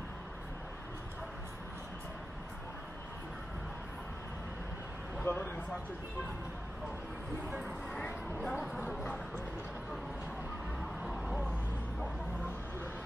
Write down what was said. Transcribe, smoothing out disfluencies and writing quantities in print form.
Bu kadar insan çekiyor.